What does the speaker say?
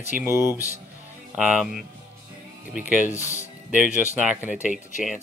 Moves, because they're just not going to take the chance.